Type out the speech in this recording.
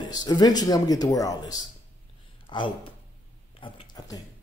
Eventually, I'm gonna get to wear all this. I hope. I think.